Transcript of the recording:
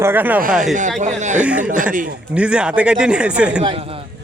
ঠকা না ভাই, নিজে হাতে কেটে নিয়েছেন।